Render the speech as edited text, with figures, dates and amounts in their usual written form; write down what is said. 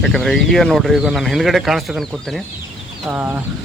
ಯಾಕಂದರೆ ಈಗ ನೋಡ್ರಿ, ಈಗ ನನ್ನ ಹಿಂದ್ಗಡೆ ಕಾಣಿಸ್ತದೆ ಅನ್ಕೋತೀನಿ.